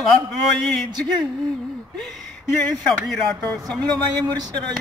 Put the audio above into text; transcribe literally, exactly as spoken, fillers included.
Dvojičky. Jej sa vyrato som loma je muršero.